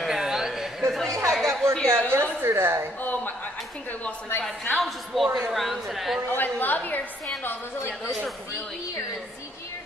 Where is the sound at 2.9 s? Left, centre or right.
Left.